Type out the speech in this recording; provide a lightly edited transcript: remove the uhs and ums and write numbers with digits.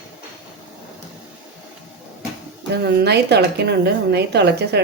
ഇത് നന്നായി തിളയ്ക്കുന്നുണ്ട്. നന്നായി തിളച്ച.